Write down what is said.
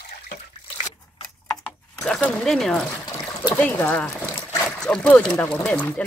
싹싹 문대면 껍데기가 좀 벗어진다고 매 문대.